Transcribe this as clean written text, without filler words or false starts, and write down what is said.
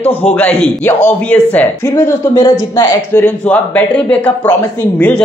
तो होगा ही, ये ऑब्वियस है। फिर भी दोस्तों मेरा जितना एक्सपीरियंस हुआ battery backup promising मिल।